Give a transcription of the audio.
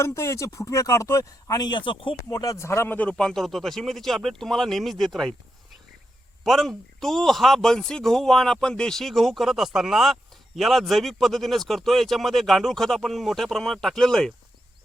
पर्यंत याचे फुटवे काढतोय आणि याचं खूप मोठ्या झाडामध्ये रूपांतर होतं. तशी मी त्याची अपडेट तुम्हाला नेहमीच देत राहील. परंतु हा बन्सी गहू वाण आपण देशी गहू करत असताना याला जैविक पद्धतीनेच करतोय. याच्यामध्ये गांडूळ खत आपण मोठ्या प्रमाणात टाकलेलं आहे.